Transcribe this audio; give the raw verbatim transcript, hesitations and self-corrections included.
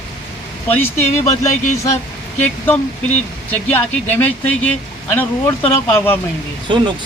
પરિસ્થિતિ એવી બદલાઈ ગઈ સર કે એકદમ પેલી જગ્યા આખી ડેમેજ થઈ ગઈ અને રોડ તરફ આવવા માંડી. શું નુકસાન?